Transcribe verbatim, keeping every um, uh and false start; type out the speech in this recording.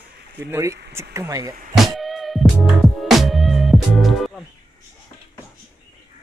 പിന്നെ ചിക്കൻ വാങ്ങിക്കാം.